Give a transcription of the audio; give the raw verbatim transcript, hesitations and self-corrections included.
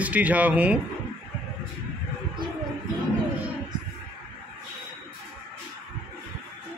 सृष्टि झा हूँ।